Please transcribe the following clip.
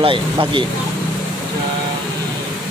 Mulai, bagi.